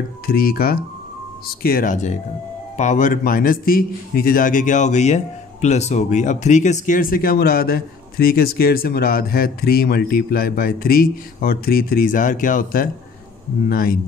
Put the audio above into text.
3 का स्क्वायर आ जाएगा। Power minus थी, नीचे जाके क्या हो गई है, प्लस हो गई। अब 3 के स्क्वायर से क्या मुराद है, 3 के स्क्वायर से मुराद है 3 मल्टीप्लाई बाय 3, और 3 3 ज़ार क्या होता है, 9।